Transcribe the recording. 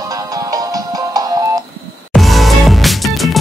(no speech)